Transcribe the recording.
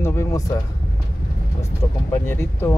No vemos a nuestro compañerito.